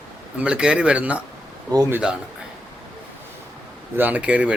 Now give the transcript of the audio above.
നമ്മൾ കയറി വരുന്ന റൂം ഇതാണ്. ഇതാണ് കയറി.